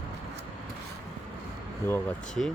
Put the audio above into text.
이와 같이.